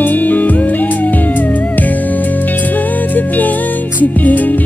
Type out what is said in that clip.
เธอกำลังจะเปลี่ยน